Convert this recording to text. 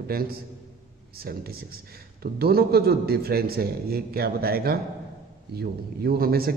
Difference 76। तो दोनों का जो डिफरेंस है ये क्या बताएगा, यू हमेशा।